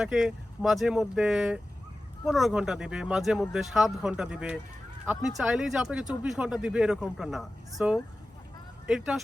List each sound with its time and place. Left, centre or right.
0.0 s speech: centre